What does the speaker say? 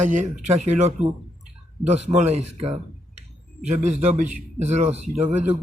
W czasie lotu do Smoleńska, żeby zdobyć z Rosji. No według